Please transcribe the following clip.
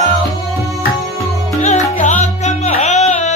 ये क्या कम है?